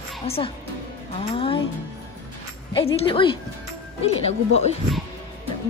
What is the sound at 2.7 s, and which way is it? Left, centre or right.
A woman's voice, centre.